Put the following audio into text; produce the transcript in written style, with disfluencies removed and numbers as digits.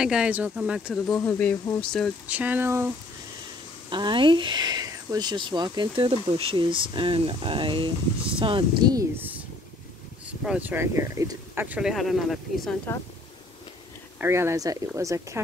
Hi guys, welcome back to the Boho Babe Homestead channel. I was just walking through the bushes and I saw these sprouts right here. It actually had another piece on top. I realized that it was a